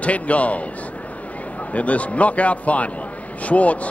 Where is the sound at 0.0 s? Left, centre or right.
Left.